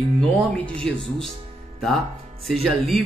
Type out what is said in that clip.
Em nome de Jesus, tá? Seja livre.